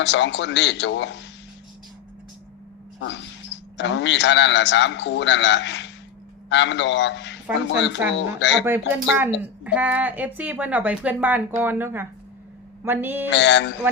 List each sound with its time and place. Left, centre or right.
0.0 s a man's voice: left
3.8 s a man's voice: left
9.0 s a woman's voice: centre
13.3 s a man's voice: left